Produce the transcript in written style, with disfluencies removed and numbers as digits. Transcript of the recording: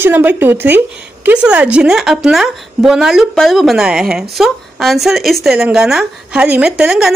Number 23, किस राज्य ने अपना बोनालू पर्व मनाया है? So answer is Telangana. हाल ही में तेलंगाना